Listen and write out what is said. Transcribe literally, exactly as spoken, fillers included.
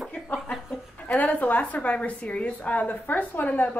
God. And that is the Last Survivor series. Uh, the first one in that book.